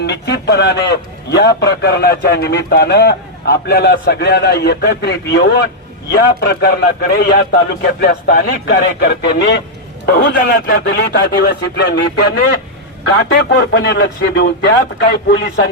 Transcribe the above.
निश्चितपणाने या प्रकरणाच्या निमित्तानं आपल्याला सगळ्यांना एकत्रित येऊन या प्रकरणाकडे या तालुक्यातल्या स्थानिक कार्यकर्त्यांनी, बहुजनातल्या दलित आदिवासीतल्या नेत्यांनी काटेकोरपणे लक्ष देऊन त्यात काही पोलिसांनी.